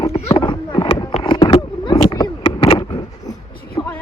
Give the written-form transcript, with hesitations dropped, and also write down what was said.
Bunlar sayılmıyor. Çünkü.